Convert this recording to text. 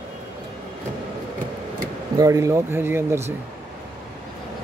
गाड़ी लॉक है जी अंदर से।